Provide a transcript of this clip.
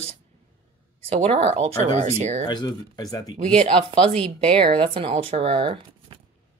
So what are our ultra rares here? Is that the We get a fuzzy bear. That's an ultra rare.